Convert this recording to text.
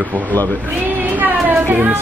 Beautiful, I love it. Get in the